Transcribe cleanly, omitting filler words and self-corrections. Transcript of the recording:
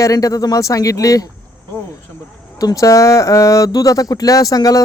Guarantee आता तुम्हाला सांगितली. हो, 100. तुमचा दूध आता कुठल्या संघाला?